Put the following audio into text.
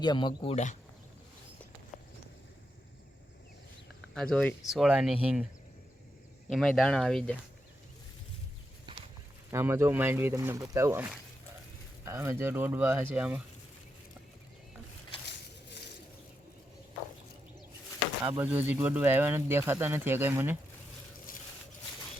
ગયા મકુડા. આ જો સોળાની હિંગ, એમાંય દાણા આવી જાય. આમાં જો માંડવી તમને બતાવું. આમાં જો રોડવા છે. આમાં આ બાજુ હજી દોડવા આવ્યા નથી, દેખાતા નથી કઈ મને.